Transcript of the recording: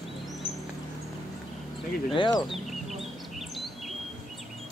Thank you. Ayo.